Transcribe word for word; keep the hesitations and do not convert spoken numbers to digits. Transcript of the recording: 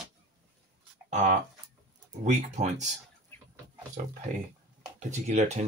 are weak points. So pay particular attention.